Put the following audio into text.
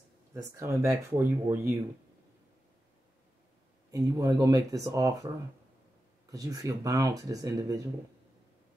That's coming back for you or you. And you want to go make this offer because you feel bound to this individual.